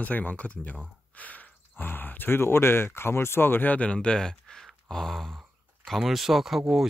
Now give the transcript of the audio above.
현상이 많거든요. 저희도 올해 감을 수확을 해야 되는데, 감을 수확하고.